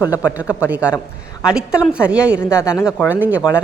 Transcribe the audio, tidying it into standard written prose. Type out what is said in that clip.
சொல்லப்பட்டிருக்க பரிகாரம். அடித்தளம் சரியாக இருந்தால் தானங்க குழந்தைங்க வளர.